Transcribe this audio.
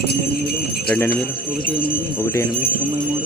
28 28 18 18. 93.